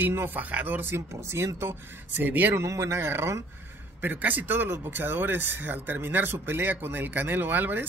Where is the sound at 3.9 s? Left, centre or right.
Right.